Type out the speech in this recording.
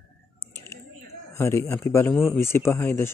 හරි, අපි බලමු 25.